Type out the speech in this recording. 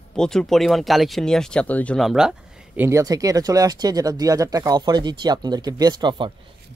প্রচুর পরিমাণ কালেকশন নিয়ে আসছি আপনাদের জন্য আমরা ইন্ডিয়া থেকে। এটা চলে আসছে, যেটা 2000 টাকা অফারে দিচ্ছি আপনাদেরকে, বেস্ট অফার।